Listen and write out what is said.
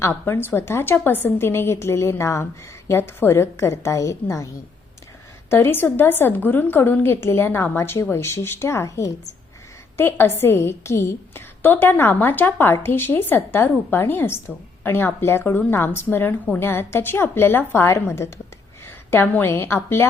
आपण स्वतःच्या पसंतीने घेतलेले नाम यात फरक करता येत नाही. तरीसुद्धा सद्गुरूंकडून घेतलेल्या नामाचे वैशिष्ट्य आहेच. ते असे की तो त्या नामाच्या पाठीशी सत्तारूपाने असतो आणि आपल्याकडून नामस्मरण होण्यात त्याची आपल्याला फार मदत होते. त्यामुळे आपल्या